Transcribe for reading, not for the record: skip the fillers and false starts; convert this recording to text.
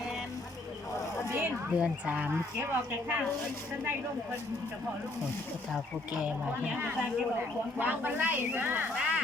เดือน 3 เก็บออกจากข้างฉันได้ลงคนจะพอลง ผู้เฒ่าผู้แก่มา วางบันไดนะ